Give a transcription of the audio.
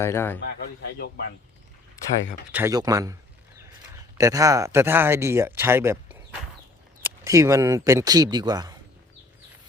ได้ มากเขาจะใช้ยกมัน ใช่ครับ ใช้ยกมัน แต่ถ้าให้ดีอ่ะใช้แบบที่มันเป็นคีบดีกว่า